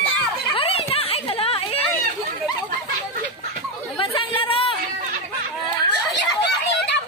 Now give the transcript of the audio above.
Harina! Ay, kalain! Bansang laro!